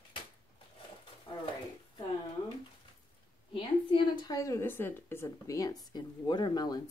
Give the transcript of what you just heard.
All right, so hand sanitizer. This is advanced in watermelon